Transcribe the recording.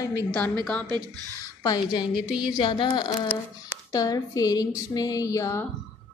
मिकदार में कहाँ पे पाए जाएंगे? तो ये ज़्यादा तर फेरिंग्स में या।